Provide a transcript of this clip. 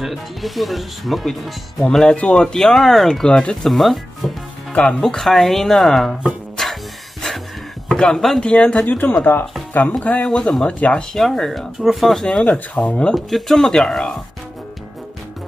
第一个做的是什么鬼东西？我们来做第二个，这怎么擀不开呢？擀半天它就这么大，擀不开，我怎么夹馅儿啊？是不是放时间有点长了？就这么点儿啊？